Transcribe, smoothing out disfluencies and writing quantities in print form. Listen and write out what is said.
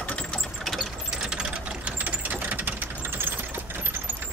(no speech)